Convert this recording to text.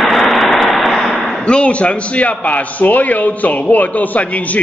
路程是要把所有走过都算进去。